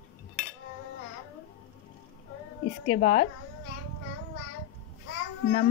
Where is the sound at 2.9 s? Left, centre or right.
Left.